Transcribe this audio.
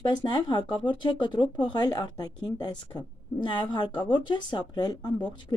Ինչպես նաև հարկավոր չէ կտրուկ փոխել արտաքին տեսքը։ Նաև հարկավոր չէ սափրել ամբողջ։